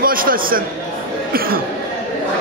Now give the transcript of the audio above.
Baştaşsın.